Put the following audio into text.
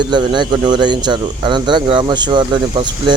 వినాయకుడిని ఊరేగించారు. అనంతరం గ్రామ శివారులోని పసుపులేరు.